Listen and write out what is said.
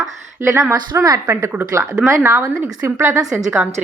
இல்லைனா mushroom add பண்ணிட்டு கொடுக்கலாம். இது மாதிரி நான் வந்து இன்றைக்கி சிம்பிளாக தான் செஞ்சு காமிச்சிருக்கேன்.